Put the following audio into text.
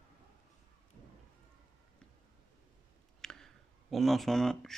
Ondan sonra.